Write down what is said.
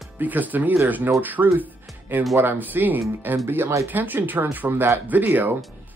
Because to me, there's no truth in what I'm seeing. And yet my attention turns from that video.